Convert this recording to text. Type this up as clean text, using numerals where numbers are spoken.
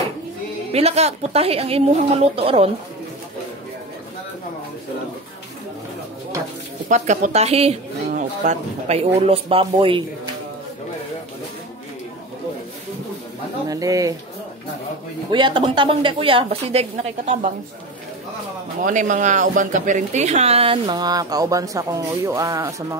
Pila ka putahe ang imuhang maluto ron? Upat ka putahe. Upat. Pay ulos baboy. Nale. Kuya, tabang-tabang di kuya, basideg na kay katabang. Mo ni mga uban kaperintihan, mga kauban sa kong uyo sa mga.